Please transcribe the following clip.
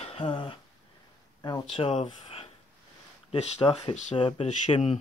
Out of this stuff. It's a bit of shim